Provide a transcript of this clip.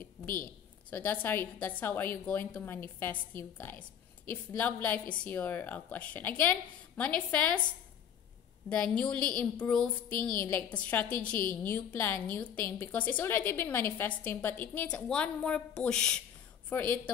It be. So that's how are you going to manifest, you guys. If love life is your question. Again, manifest the newly improved thingy, like the strategy, new plan, new thing, because it's already been manifesting, but it needs one more push for it to